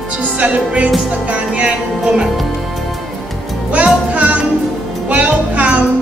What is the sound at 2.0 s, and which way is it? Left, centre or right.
Speech, centre.